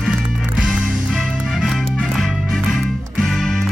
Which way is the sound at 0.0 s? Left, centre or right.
Centre.